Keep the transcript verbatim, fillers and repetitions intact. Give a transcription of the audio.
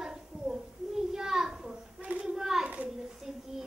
Ніяко, мені матір'ю сидіти.